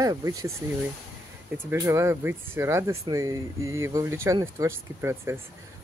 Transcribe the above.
Быть счастливой. Я тебе желаю быть радостной и вовлеченной в творческий процесс.